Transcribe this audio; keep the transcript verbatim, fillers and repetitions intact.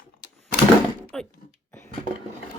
Oj.